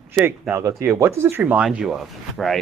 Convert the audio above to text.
Jake, now I'll go to you. What does this remind you of, right?